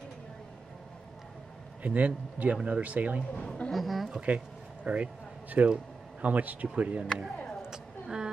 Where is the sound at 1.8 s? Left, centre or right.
Right.